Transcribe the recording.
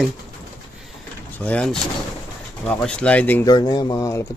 So ayan, mga sliding door na yan mga kalapatids.